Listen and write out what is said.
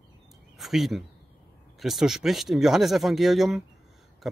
Frieden. Christus spricht im Johannesevangelium,